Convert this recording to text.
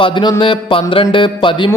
11, 12, 13.